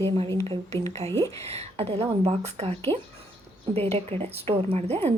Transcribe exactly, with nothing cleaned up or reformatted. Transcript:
ಮಾವಿನಕಾಯಿ ಉಪ್ಪಿನಕಾಯಿ ಅದೆಲ್ಲ ಒಂದು ಬಾಕ್ಸ್ಗೆ ಹಾಕಿ ಬೇರೆ ಕಡೆ ಸ್ಟೋರ್ ಮಾಡಿದೆ.